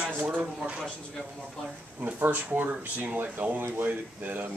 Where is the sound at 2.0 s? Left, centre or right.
Right.